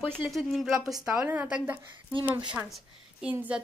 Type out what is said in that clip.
Postelja tudi ni bila postavljena, tako da nimam šans. In zato.